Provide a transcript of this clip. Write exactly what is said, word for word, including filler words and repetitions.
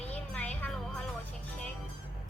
ได้ยินไหมฮัลโหล ฮัลโหล เช็คเช็ค